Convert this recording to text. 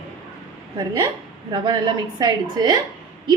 பாருங்க, ரவா நல்லா மிக்ஸ் ஆயிடுச்சு.